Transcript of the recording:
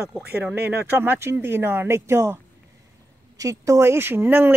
Kuv qhia rau nej na, tsob hmab tsib nti no nej cog tsis tuag ib sim neej li.